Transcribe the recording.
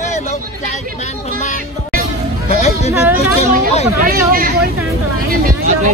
លោកចែកបានប្រមាណតែអីគេទៅចេញអី អង្គុយតាមកន្លែង។